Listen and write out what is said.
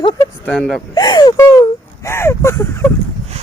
Stand up.